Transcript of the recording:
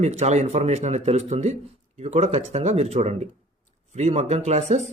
మీకు చాలా ఇన్ఫర్మేషన్ అనేది తెలుస్తుంది. ఇవి కూడా ఖచ్చితంగా మీరు చూడండి. ఫ్రీ మగ్గం క్లాసెస్.